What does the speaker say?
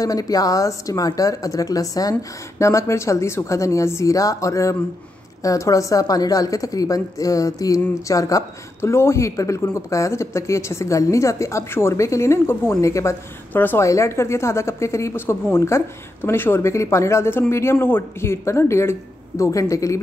मैंने प्याज, टमाटर, अदरक, लहसुन, नमक, मिर्च, हल्दी, सूखा धनिया, ज़ीरा और थोड़ा सा पानी डाल के तकरीबन 3-4 कप तो लो हीट पर बिल्कुल उनको पकाया था जब तक कि अच्छे से गल नहीं जाते। अब शोरबे के लिए ना इनको भूनने के बाद थोड़ा सा ऑयल ऐड कर दिया था आधा कप के करीब, उसको भून कर तो मैंने शोरबे के लिए पानी डाल दिया था। Medium low heat पर ना 1.5-2 घंटे के लिए।